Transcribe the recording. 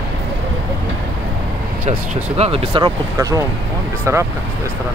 Сейчас еще сюда, на Бессарабку покажу вам. Вон Бессарабка с той стороны.